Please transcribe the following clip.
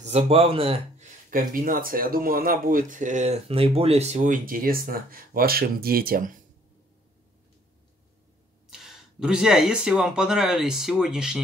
Забавная комбинация. Я думаю, она будет наиболее всего интересна вашим детям. Друзья, если вам понравились сегодняшние